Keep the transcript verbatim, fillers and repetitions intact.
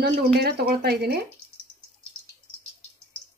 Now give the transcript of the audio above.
ಇನ್ನೊಂದು ಉಂಡೆನ ತಗೊಳ್ತಾ ಇದ್ದೀನಿ.